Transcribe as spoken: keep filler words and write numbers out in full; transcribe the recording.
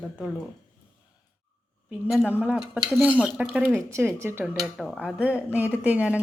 ത്തുള്ളൂ. പിന്നെ നമ്മൾ അപ്പത്തിന് മുട്ടക്കറി വെച്ച് വെച്ചിട്ടുണ്ട് കേട്ടോ. അത് നേരത്തെ ഞാൻ.